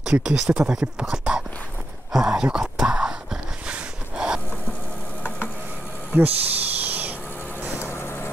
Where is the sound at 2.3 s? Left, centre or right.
Centre.